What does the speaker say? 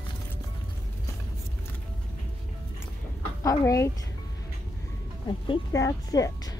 All right, I think that's it.